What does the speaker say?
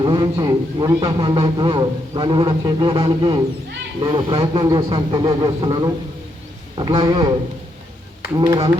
గురించి ఎంత ఫండ్ అవుతుందో దాన్ని కూడా చేపించడానికి నేను ప్రయత్నం చేస్తాను తెలియజేస్తున్నాను. అట్లాగే మీరందరూ.